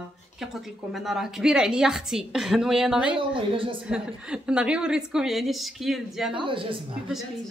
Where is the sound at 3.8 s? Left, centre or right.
Centre.